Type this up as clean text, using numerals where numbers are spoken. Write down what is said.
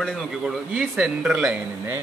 നോക്കിക്കോളൂ, ഈ സെൻട്രൽ ലൈനിനെ.